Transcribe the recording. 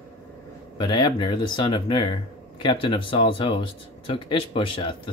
But Abner, the son of Ner, captain of Saul's host, took Ishbosheth, the